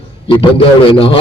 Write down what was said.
ಈ ಪಂದ್ಯಾವಳಿಯನ್ನು.